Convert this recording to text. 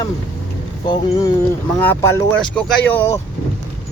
Kung mga followers ko kayo,